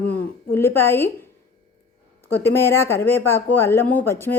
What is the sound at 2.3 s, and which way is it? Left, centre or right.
A woman's voice, centre.